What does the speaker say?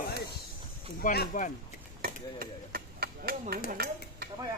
Umpan, umpan. Ya.